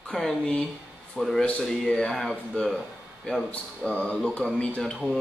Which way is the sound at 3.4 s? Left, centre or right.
Centre.